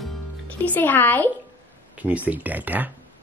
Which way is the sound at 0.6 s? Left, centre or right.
Left.